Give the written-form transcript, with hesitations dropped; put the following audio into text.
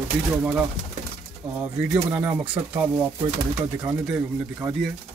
अभी जो हमारा वीडियो बनाने का मकसद था वो आपको एक कबूतर दिखाने थे, हमने दिखा दिए।